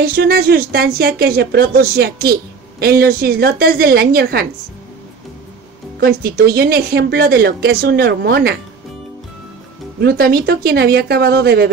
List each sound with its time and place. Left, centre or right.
0.0 s speech: right
5.9 s speech: right
9.9 s speech: right